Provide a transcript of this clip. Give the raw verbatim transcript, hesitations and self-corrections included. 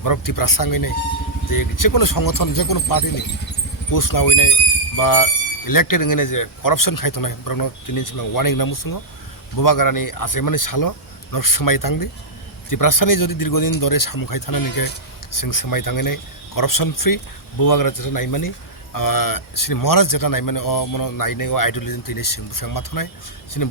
Borok Tiprasa wngnai je যেকোনো সংগঠন, যে কোনো পার্টিনি পোস্ট নাওয়াইনাই বা elected wngnai je corruption khai tongnai borokno tini simi warning na muchungo. Bubagrani achaimani salo norok swmai tangdi. Tiprasani jodi দীর্ঘদিন ধরে samung khai thanani hingke chwng swmai tanginai corruption free. Bubagra jeta naimani, chini Maharaj jeta naimani o mono nainai o ideology tini chwng bwskang ma thanai chini.